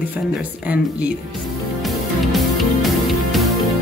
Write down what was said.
Defenders and leaders.